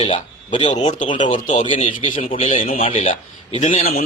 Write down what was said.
ಬರೀ ಅವ್ರು ಓಟ್ ತಗೊಂಡ್ರೆ ಹೊರತು ಅವ್ರಿಗೇನು ಎಜುಕೇಶನ್ ಕೊಡಲಿಲ್ಲ, ಏನೂ ಮಾಡಲಿಲ್ಲ. ಇದನ್ನೇ.